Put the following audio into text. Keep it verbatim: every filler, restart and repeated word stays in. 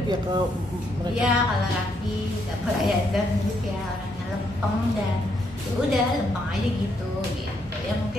Ya ke mereka. Iya, kalau Raffi sama Rayyanza mirip ya, orangnya lempeng dan ya udah lempeng aja gitu gitu ya mungkin.